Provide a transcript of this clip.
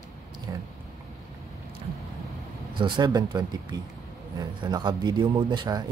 Ayan. So, 720p. Ayan. So, naka-video mode na siya.